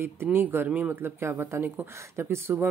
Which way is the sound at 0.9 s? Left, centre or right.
Right.